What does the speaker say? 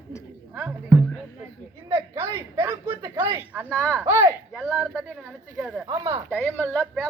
இந்த கலை தெருக்கூத்து கலை. அண்ணா, ஓய். எல்லாரும் தட்டி நினைச்சுக்காத. ஆமா. டைம் எல்லாம்.